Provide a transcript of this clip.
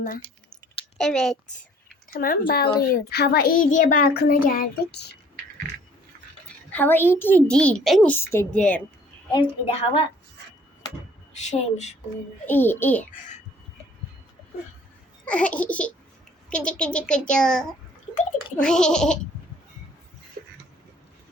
Evet. Tamam, bağlıyorum. Hava iyi diye balkona geldik. Hava iyi diye değil, ben istedim. Evet, bir de hava şeymiş böyle. İyi iyi. Gıcı gıcı gıcı.